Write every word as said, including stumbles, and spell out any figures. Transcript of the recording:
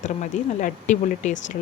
മതി. നല്ല അടിപൊളി ടേസ്റ്റുള്ള.